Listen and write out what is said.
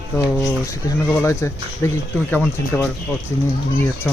তো শ্রীকৃষ্ণকে বলা হয়েছে দেখি তুমি কেমন চিনতে পারো, ও চিনি নিয়ে যাচ্ছে।